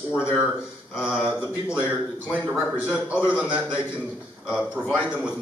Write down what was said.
Or the people they claim to represent, other than that they can provide them with.